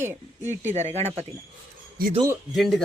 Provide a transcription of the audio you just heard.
ಇಟ್ಟಿದ್ದಾರೆ ಗಣಪತಿನ. ಇದು ದಿಂಡಿಗಲ್.